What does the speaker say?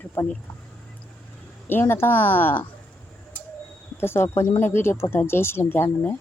பண்ணியிருக்கான். இவனை தான் இப்போ கொஞ்சம் முன்னே வீடியோ போட்டேன் ஜெய்சீலன் கேங்குன்னு.